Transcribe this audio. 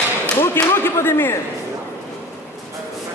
Руки, руки подними.